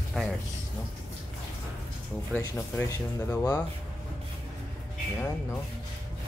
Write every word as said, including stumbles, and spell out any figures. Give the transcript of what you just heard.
Tires, no? So fresh na fresh yung dalawa. Ayan, no?